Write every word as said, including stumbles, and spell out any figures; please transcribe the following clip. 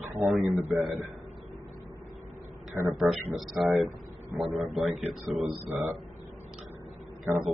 Crawling into bed, kind of brushing aside one of my blankets. It was uh, kind of a